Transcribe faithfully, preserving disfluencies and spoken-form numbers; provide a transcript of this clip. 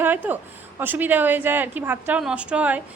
হয় তো অসুবিধা হয়ে যায় আর কি, ভাতটাও নষ্ট হয়।